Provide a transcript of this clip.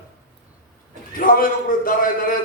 ড্রামের উপরে দাঁড়ায় দাঁড়ায়।